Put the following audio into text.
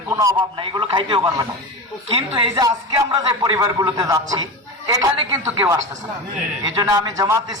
কোনো অভাব নাই, এগুলো খাইতেও পারবে না। কিন্তু এই যে আজকে আমরা যে পরিবারগুলোতে যাচ্ছি, এখানে কিন্তু কেউ আসতেছে না। এই জন্য আমি জামাত।